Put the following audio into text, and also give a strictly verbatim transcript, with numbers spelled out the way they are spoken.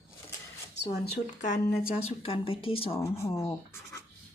ส่วนชุดกันนะจ๊ะชุดกันไปที่สองหก